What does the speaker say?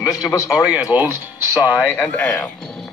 Mischievous Orientals, Cy and Am.